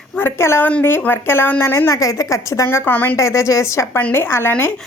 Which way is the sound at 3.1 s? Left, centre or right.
Left.